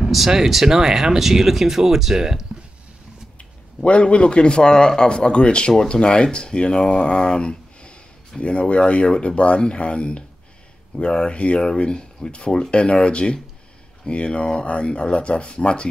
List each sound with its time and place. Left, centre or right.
0.3 s speech: centre
3.3 s speech: left
8.4 s speech: left
11.8 s speech: left